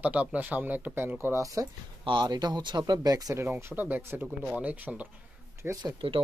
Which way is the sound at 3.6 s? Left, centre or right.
Right.